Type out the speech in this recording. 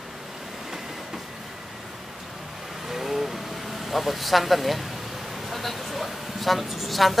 Oh, apa tuh santan ya? Santan susu, Pak. Santan.